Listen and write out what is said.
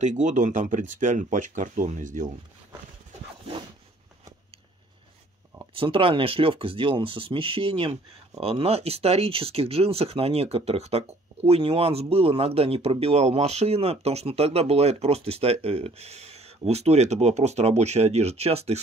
Годы он там принципиально патч картонный сделан. Центральная шлевка сделана со смещением. На исторических джинсах, на некоторых, такой нюанс был, иногда не пробивал машина, потому что тогда была это просто в истории это была просто рабочая одежда. Часто их